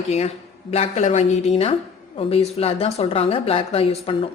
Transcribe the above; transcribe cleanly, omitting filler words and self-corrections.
ஓகேங்க, black colour வாங்கிக்கிட்டிங்கன்னா ரொம்ப யூஸ்ஃபுல்லாக. அதுதான் சொல்கிறாங்க, பிளாக் தான் யூஸ் பண்ணணும்.